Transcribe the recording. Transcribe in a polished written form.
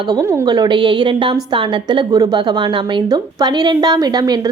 உங்களுடைய இரண்டாம் ஸ்தானத்துல குரு பகவான் அமைந்தும் 12ஆம் இடம் என்று